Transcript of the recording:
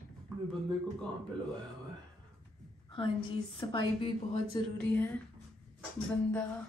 अपने बंदे को काम पे लगाया हुआ है। हाँ जी, सफाई भी बहुत ज़रूरी है। बंदा।